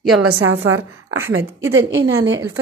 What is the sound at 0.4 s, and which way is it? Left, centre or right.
Speech, right.